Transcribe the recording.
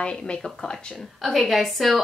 Makeup collection. Okay guys, so